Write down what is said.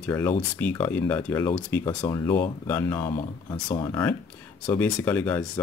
Your loudspeaker, in that your loudspeaker sound lower than normal and so on. All right, so basically guys,